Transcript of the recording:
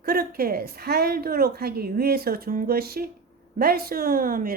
그렇게 살도록 하기 위해서 준 것이 말씀이라는.